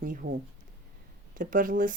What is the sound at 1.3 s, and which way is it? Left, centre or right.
Speech, right.